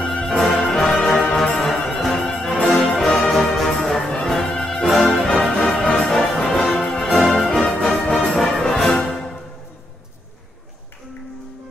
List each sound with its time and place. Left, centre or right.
0.0 s music: centre
0.4 s music: centre